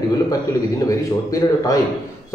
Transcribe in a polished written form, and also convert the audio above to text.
Develop actually within a very short period of time.